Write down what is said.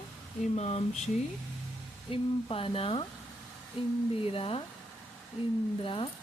Himanshi, Impana, Indira, Indra.